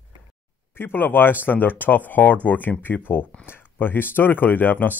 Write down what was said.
People of Iceland are tough, hard-working people, but historically they have not